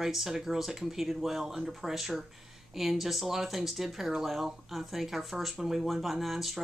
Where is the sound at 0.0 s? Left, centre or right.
Centre.